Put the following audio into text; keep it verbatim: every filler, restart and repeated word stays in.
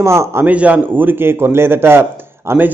Amazon ఊరికే కొనలేదట. Amazon.